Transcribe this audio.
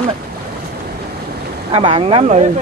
A bảng ngắm rồi.